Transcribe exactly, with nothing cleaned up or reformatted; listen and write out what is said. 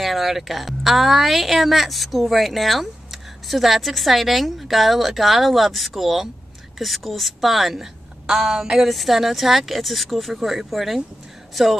Antarctica. I am at school right now, so that's exciting. Gotta, gotta love school, because school's fun. Um, I go to Stenotech. It's a school for court reporting. So